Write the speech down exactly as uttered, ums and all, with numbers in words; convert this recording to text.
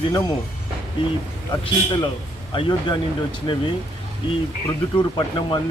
దినము ఈ అక్షింతలు అయోధ్య నుండి వచ్చినవి. ఈ ప్రొద్దుటూరు పట్టణం.